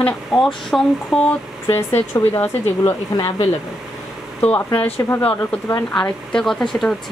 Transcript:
এখানে অসংখ্য ড্রেসের ছবি দেওয়া আছে যেগুলো এখানে অ্যাভেলেবেল, তো আপনারা সেভাবে অর্ডার করতে পারেন। আরেকটা কথা সেটা হচ্ছে